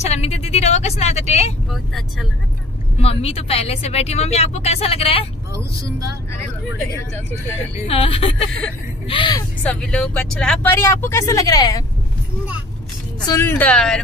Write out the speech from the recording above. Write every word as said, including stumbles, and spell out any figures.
अच्छा लगा। नहीं तो दीदी रहो कैसा लगा? बहुत अच्छा लगा। मम्मी तो पहले से बैठी। मम्मी आपको कैसा लग रहा है? बहुत सुंदर, बहुत बढ़िया। हाँ। सभी लोगों को अच्छा लगा। परी आपको कैसा लग रहा है? सुंदर।